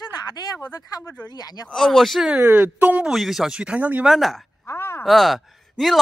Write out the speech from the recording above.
是哪的呀？我都看不准，眼睛花。我是东部一个小区檀香荔湾的。啊。您老。